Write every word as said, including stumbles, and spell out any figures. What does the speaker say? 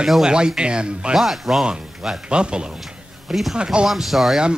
No white men. What? Wrong. What? Buffalo. What are you talking about? Oh, I'm sorry. I'm.